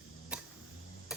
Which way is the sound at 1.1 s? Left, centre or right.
Centre.